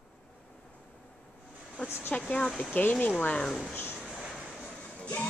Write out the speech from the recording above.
Let's check out the gaming lounge.